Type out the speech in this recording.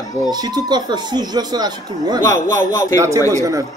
Bro. She took off her shoes just so that she could run. Wow. That table's gonna.